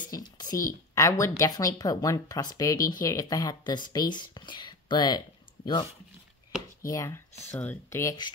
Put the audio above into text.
See, I would definitely put one Prosperity here if I had the space, but, yeah, so 3 extra.